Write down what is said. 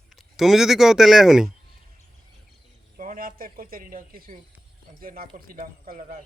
তুমি যদি কও তাহলে এখনই। তখন আর তো কইতারি না কিছু, যে না করছিলাম কাল রাত।